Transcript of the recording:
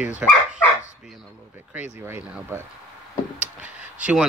Her. She's being a little bit crazy right now, but she wanted.